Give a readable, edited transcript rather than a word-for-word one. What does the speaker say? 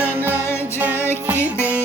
Evlenecek gibi.